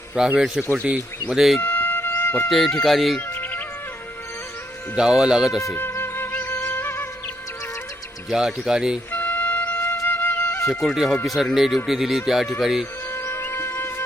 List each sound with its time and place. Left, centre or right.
0.3 s speech: centre
1.3 s speech: centre
1.6 s a sound: left
2.5 s speech: centre
3.2 s music: left
4.9 s speech: centre
5.7 s music: left
8.3 s speech: centre
9.1 s music: left
9.8 s music: left
10.1 s music: left
10.7 s speech: centre
13.1 s music: left